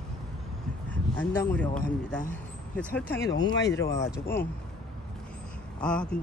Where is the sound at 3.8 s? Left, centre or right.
Centre.